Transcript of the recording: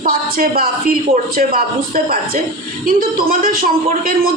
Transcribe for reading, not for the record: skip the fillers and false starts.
পাচ্ছে বা ফিল করছে বা বুঝতে পারছে, কিন্তু তোমাদের সম্পর্কের মধ্যে।